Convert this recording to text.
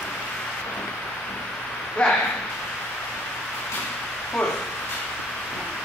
Back. Push.